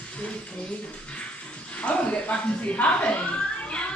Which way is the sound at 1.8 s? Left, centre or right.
Left.